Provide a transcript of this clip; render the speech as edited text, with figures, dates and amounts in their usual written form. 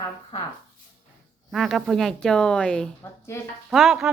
มากับพ่อใหญ่จอย พ่อเขา